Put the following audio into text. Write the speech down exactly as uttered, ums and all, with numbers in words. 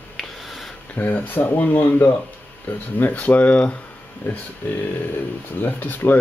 Okay, that's that one lined up. Go to the next layer. This is the left display.